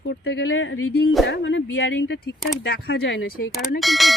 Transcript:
করতে গেলে রিডিংটা মানে বিয়ারিংটা ঠিকঠাক দেখা যায় না, সেই কারণে কিন্তু।